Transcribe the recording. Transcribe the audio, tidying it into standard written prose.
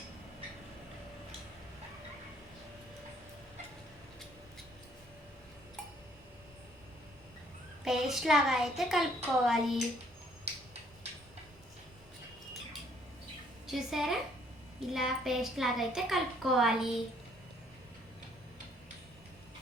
Paste లాగా అయితే కలుపుకోవాలి. చూసారా, ఇలా పేస్ట్ లాగా అయితే కలుపుకోవాలి.